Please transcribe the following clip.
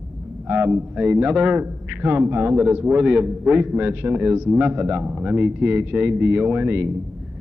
Another compound that is worthy of brief mention is methadone, methadone.